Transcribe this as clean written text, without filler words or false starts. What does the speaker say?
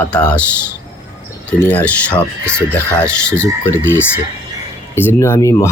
বাতাস, দুনিয়ার সব কিছু দেখার সুযোগ করে দিয়েছে। এই জন্য আমি।